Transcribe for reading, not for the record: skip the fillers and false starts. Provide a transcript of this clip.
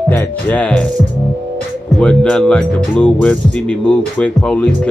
That Jag. Wasn't nothing like the blue whip. See me move quick, police.